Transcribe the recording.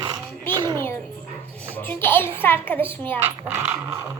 Bilmiyorum. Çünkü Elif arkadaşım yazdı.